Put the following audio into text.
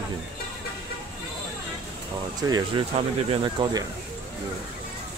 哦，这也是他们这边的糕点。有。